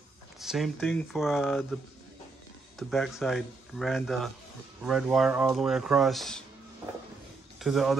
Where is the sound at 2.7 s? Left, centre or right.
Centre.